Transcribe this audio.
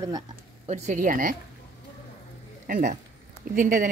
ഒരു ചെടിയാണേ. കണ്ടോ, ഇതിന്റെ തന്നെ.